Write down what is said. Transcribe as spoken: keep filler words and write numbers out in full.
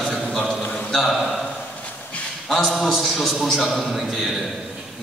Cu Bartolomeu. Dar am spus și o spun și acum în încheiere.